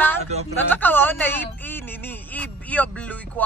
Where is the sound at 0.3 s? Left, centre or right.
Right.